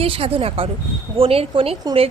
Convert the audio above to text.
সাধনা করো। বনের কোণে কুঁড়ে।